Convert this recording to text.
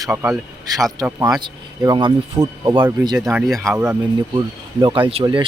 সকাল 7:05 এবং আমি ফুট ওভারব্রিজে দাঁড়িয়ে হাওড়া মেদিনীপুর লোকাল চলে।